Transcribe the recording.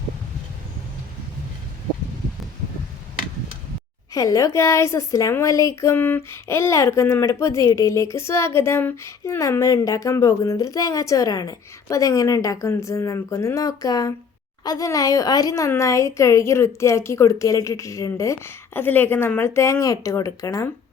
Hello guys, അസ്സലാമു അലൈക്കും. എല്ലാവർക്കും നമ്മുടെ പുതിയ വീഡിയോയിലേക്ക് സ്വാഗതം. ഇന്ന് നമ്മൾ ഉണ്ടാക്കാൻ പോകുന്നത് തേങ്ങാച്ചോറാണ്. അപ്പോൾ അതെങ്ങനെ ഉണ്ടാക്കുന്നത് നമുക്കൊന്ന് നോക്കാം. അതിനായി അരി നന്നായി കഴുകി വൃത്തിയാക്കി കുടുക്കയിലിട്ടിട്ടുണ്ട്. അതിലേക്ക് നമ്മൾ തേങ്ങ ഇട്ട് കൊടുക്കണം.